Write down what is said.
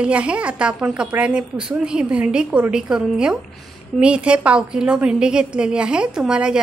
आहे. आता आपण कपड्याने पुसून ही भेंडी कोरडी करून घेऊ. मी इथे पाव किलो भेंडी घेतलेली आहे. तुम्हाला.